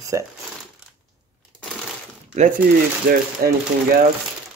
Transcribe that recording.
Set. Let's see if there's anything else.